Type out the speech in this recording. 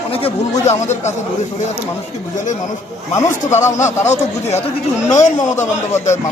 অনেকে ভুল বুঝে আমাদের কাছে দূরে সরে আছে। মানুষকে বুঝালে মানুষ তো তারাও না, তারাও তো বুঝে। এত কিছু উন্নয়ন মমতা বন্দ্যোপাধ্যায়।